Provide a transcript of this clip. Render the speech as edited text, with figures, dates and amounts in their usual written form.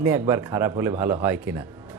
একবার খারাপ হলে ভালো হয় কিনা।